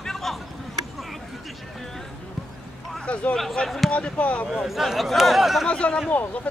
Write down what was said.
Sa zone, vous ne me regardez pas, moi. C'est pas ma zone à moi, vous en faites.